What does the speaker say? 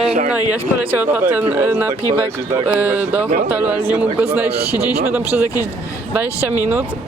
No i Jaś poleciał po ten napiwek do hotelu, ale nie mógł go znaleźć. Siedzieliśmy tam przez jakieś 20 minut.